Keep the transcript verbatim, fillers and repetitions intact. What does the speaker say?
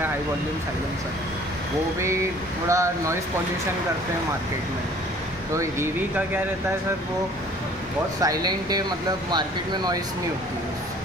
High volume silencer, वो भी थोड़ा नॉइज़ पॉल्यूशन करते हैं मार्केट में। तो ई वी का क्या रहता है सर, वो बहुत साइलेंट है, मतलब मार्केट में नॉइज़ नहीं होती है।